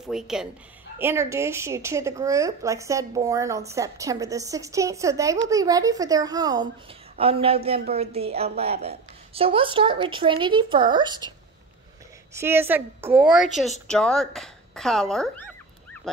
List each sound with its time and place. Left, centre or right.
0.0 s a woman's voice: centre
12.4 s a woman's voice: centre